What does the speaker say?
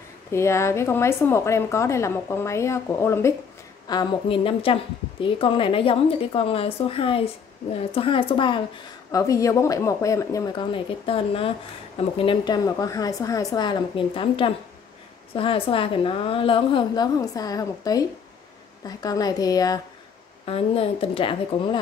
Thì cái con máy số 1 anh em có đây là một con máy của Olympic 1500. Thì cái con này nó giống như cái con số 2, số 2, số 3 ở video 471 của em, nhưng mà con này cái tên nó là 1500 mà con 2, số 2, số 3 là 1800. Số 2, số 3 thì nó lớn hơn, size hơn một tí. Đây, con này thì tình trạng thì cũng là.